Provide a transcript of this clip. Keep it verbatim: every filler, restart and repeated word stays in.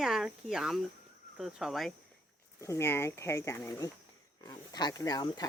আর কি, আম তো সবাই নেয় খায় জানেনি, আম থাকলে আম থাকলে।